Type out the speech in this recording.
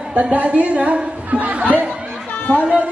Tandaan niyo yun, ha? Hindi. Follow.